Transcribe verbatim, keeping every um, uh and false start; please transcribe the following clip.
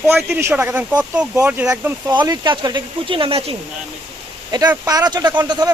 পঁয়ত্রিশশো টাকা। দেখেন কত গর্জেস, একদম সলিড কাজ করে। এটা কি কুচি না ম্যাচিং? এটা পাড়া চলটা কন্ট্রাস্ট হবে।